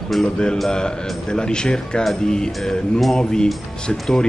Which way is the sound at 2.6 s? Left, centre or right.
Centre.